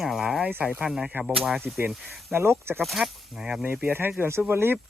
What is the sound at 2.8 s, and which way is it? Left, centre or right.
Speech, centre.